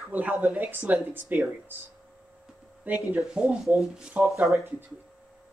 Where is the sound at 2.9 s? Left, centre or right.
Right.